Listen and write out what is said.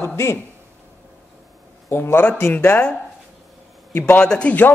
Din. Onlara dində ibadəti yalnız